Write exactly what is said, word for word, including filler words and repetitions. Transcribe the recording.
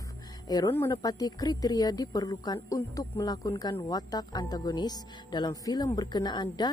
Aaron menepati kriteria diperlukan untuk melakonkan watak antagonis dalam filem berkenaan dan.